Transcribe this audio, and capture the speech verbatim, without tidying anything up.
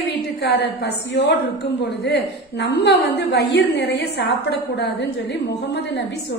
வீட்டுக்காரர் பசியோடு இருக்கும் பொழுது நம்ம வந்து வயிறு நிறைய சாப்பிடக்கூடாதுன்னு சொல்லி முகமது நபி.